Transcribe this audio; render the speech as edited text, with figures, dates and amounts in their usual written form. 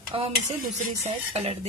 अब हम इसे दूसरी साइड पलट देंगे।